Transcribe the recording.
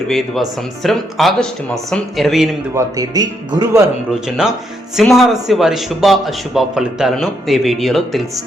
25వ సంవత్సరం ఆగస్టు మాసం 28వ తేదీ గురువారం రోజున సింహరాశి వారి శుభ అశుభ ఫలితాలను ఈ వీడియోలో తెలుసుకుందాం.